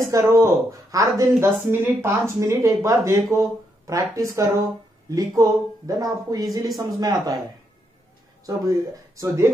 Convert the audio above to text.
करो, हर दिन 10 minute 5 minute एक बार देखो, प्रैक्टिस करो, लिखो, then आपको इजीली समझ में आता है। सो देखो।